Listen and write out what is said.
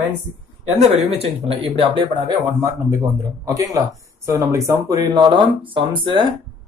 எந்த வேல்யூமே சேஞ்ச் பண்ணல. இப்படி அப்ளை பண்ணாவே 1 மார்க் நம்மளுக்கு வந்துடும். ஓகேங்களா? ஸோ நம்மளுக்கு சம் புரியலனாலும் சம்ஸை.